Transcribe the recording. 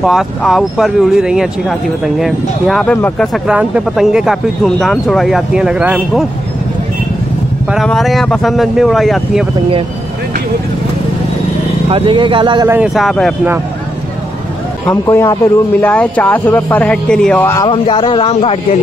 पास ऊपर भी उड़ी रही हैं अच्छी खासी पतंगें। यहाँ पे मकर संक्रांति पे पतंगे काफ़ी धूमधाम से उड़ाई जाती हैं लग रहा है हमको, पर हमारे यहाँ बसंत में उड़ाई जाती हैं पतंगें। हर जगह का अलग अलग हिसाब है अपना। हमको यहाँ पे रूम मिला है 400 रुपये पर हेड के लिए और अब हम जा रहे हैं राम घाट के लिए।